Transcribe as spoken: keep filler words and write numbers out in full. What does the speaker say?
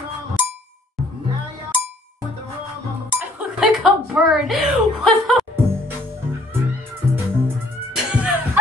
I look like a bird. What the